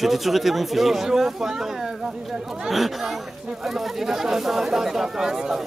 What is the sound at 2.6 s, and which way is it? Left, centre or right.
A man's voice, centre.